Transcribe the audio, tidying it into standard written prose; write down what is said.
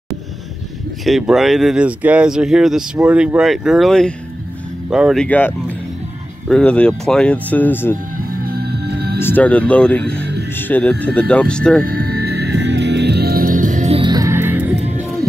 Okay, Brian and his guys are here this morning bright and early. We've already gotten rid of the appliances and started loading shit into the dumpster.